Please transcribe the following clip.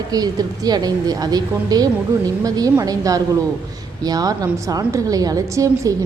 வாழ்க்கையில் திருப்தி அடைந்து அதைக் கொண்டே முழு நிம்மதியும் அடைந்தார்களோ? யார் நம் சான்றுகளை அலட்சியம் செய்கின்றனரோ.